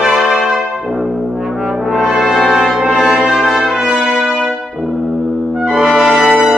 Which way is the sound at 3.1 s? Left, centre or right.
Centre.